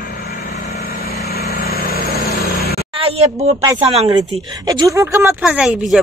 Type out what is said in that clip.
ये वो पैसा मांग रही थी, ये झूठ मूठ का मत फंसाइए विजय।